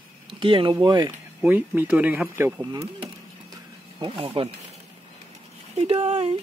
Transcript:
เกลี้ยงนะเว้ยอุ้ยมีตัวหนึ่งครับเดี๋ยวผม เอาออกก่อน ไม่ได้